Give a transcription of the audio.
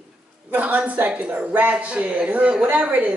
Unsecular, ratchet, hood, whatever it is.